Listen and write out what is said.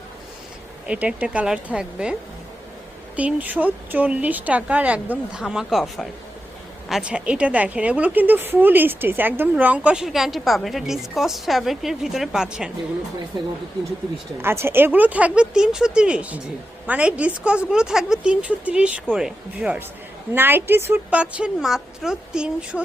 এটা একটা কালার থাকবে। 340 টাকার একদম ধামাকা অফার। আচ্ছা, এটা দেখেন, এগুলো কিন্তু ফুল স্টিচ, একদম রং কষের গ্যারান্টি পাবেন। এটা ডিসকস ফ্যাব্রিকের ভিতরে পাচ্ছেন। এগুলো প্রাইস থাকবে মাত্র 330 টাকা। আচ্ছা, এগুলো থাকবে 330। জি। মানে এই ডিসকসগুলো থাকবে 330 করে। Viewers, nightie sweet পাচ্ছেন মাত্র 300।